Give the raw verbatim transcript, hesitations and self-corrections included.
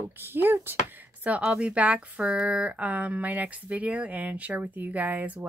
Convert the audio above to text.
Cute. So I'll be back for um, my next video and share with you guys what